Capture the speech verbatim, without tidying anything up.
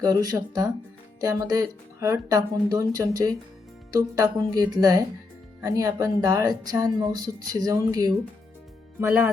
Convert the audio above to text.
करू शकता. त्यामध्ये हळद टाकून दोन चमचे तूप टाकून घेतलं आहे आणि आपण डाळ छान मऊसूत शिजवून घेऊ. मला.